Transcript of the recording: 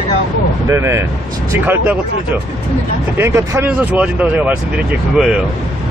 네네. 지금 갈 때하고 틀리죠. 그러니까 타면서 좋아진다고 제가 말씀드린 게 그거예요.